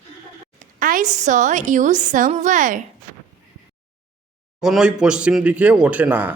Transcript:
I saw you somewhere. কখনোই পশ্চিম দিকে ওঠে না।